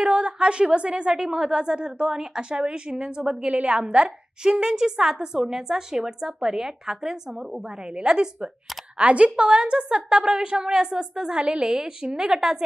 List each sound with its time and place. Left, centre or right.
0.0 s a woman's voice: right